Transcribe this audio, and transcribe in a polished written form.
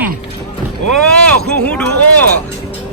โอ้ คู่หูดูโอ